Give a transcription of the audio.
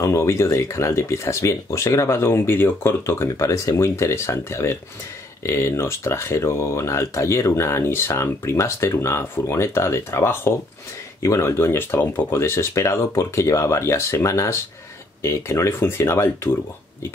A un nuevo vídeo del canal de Piezas Bien. Os he grabado un vídeo corto que me parece muy interesante. A ver, nos trajeron al taller una Nissan Primastar, una furgoneta de trabajo. Y bueno, el dueño estaba un poco desesperado porque llevaba varias semanas que no le funcionaba el turbo.